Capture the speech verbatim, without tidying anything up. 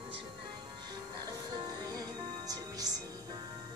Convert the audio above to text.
Tonight, not a footprint to be seen.